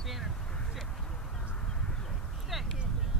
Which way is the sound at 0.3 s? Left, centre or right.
Centre.